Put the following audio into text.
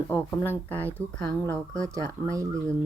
ออกกำลังกายทุกครั้งเราก็จะไม่ลืม